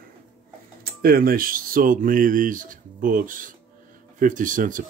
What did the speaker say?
And they sold me these books 50 cents a